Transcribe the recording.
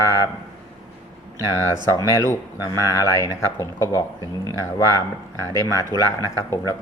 สองแม่ลูกมาอะไรนะครับ ผมก็บอกถึงว่าได้มาธุระนะครับผมแล้ว